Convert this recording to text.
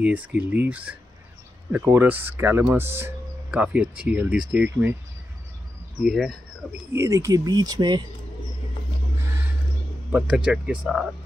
ये इसकी leaves, Acorus calamus काफ़ी अच्छी हेल्दी स्टेट में ये है। अब ये देखिए बीच में पत्थर चट के साथ।